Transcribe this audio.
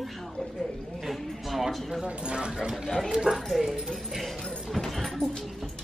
Hey, wanna watch it for a second? I'm gonna grab my dad.